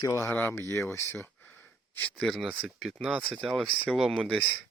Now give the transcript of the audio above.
кг, є ось 14-15, але в цілому десь.